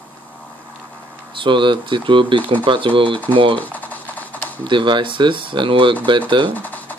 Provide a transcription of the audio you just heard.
so that it will be compatible with more devices and work better.